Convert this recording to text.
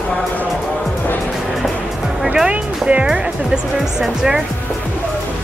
We're going there at the visitor center.